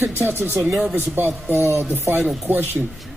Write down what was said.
Contestants are nervous about the final question.